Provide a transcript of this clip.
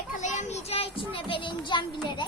Yakalayamayacağı için ebeleneceğim bilerek.